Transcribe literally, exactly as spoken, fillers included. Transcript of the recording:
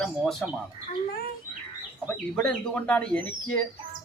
മോശമാണ്. അപ്പൊ ഇവിടെ എന്തുകൊണ്ടാണ് എനിക്ക്?